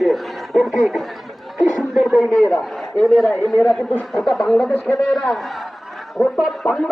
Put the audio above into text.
Goal kick. কি সুন্দর এই মেয়েরা, এই মেয়েরা কিন্তু গোটা বাংলাদেশ খেলে, এরা গোটা বাংলা।